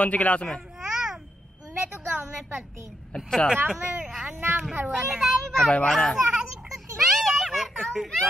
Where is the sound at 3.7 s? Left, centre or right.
Centre.